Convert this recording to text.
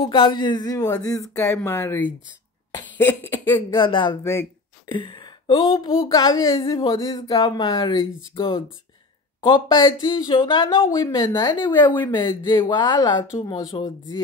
Kabiyesi for dis kind marriage? God abeg. Who put Kabiyesi for dis kind marriage? God. Competition. Na no women na anywhere women dey, wahala too much for there.